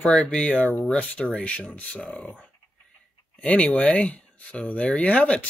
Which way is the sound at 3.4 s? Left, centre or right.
Centre.